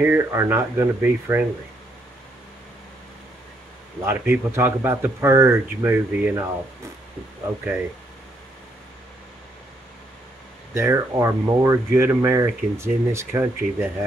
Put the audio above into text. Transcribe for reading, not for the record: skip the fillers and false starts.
Here are not going to be friendly. A lot of people talk about the Purge movie and all. Okay. There are more good Americans in this country that